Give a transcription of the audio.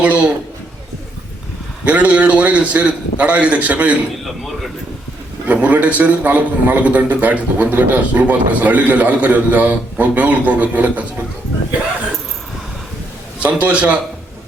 2, 2:30ಗೆ ಸೇರಿ ತಡ ಆಗಿದೆ, ಕ್ಷಮೆ ಇರಲಿ. ಇಲ್ಲ, 3 ಗಂಟೆಗೆ ಸೇರಿ 4 ಗಂಟೆ ದಾಟಿದ್ದು. 1 ಗಂಟೆ ಸುಲಭ ಕೆಲಸ. ಹಳ್ಳಿಗಳಲ್ಲಿ ಹಾಲು ಕರೆಯೋದಿಲ್ಲ, ಮೇವು ಹೋಗ್ಬೇಕು, ಎಲ್ಲ ಕೆಲಸ ಬರ್ತದೆ. ಸಂತೋಷ.